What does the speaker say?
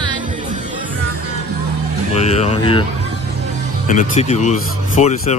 But yeah, I'm here. And the ticket was 47.